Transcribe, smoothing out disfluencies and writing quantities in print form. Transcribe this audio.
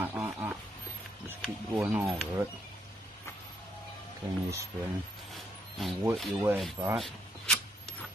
Like that. Just keep going over it. Clean your spoon and work your way back.